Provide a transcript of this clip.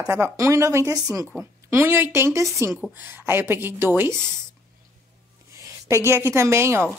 Tava 1,95. 1,85. Aí eu peguei dois. Peguei aqui também, ó,